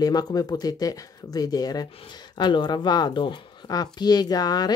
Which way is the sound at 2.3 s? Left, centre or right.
Left.